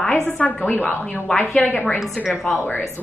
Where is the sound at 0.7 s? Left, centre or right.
Left.